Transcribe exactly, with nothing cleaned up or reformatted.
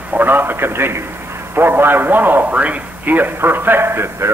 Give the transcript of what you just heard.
Or not to continue. For by one offering he hath perfected.